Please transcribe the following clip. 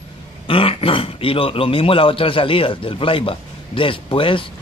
Y lo mismo las otras salidas del flyback. Después.